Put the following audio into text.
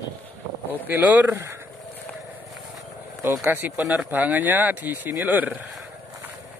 Oke lur, lokasi penerbangannya di sini lur.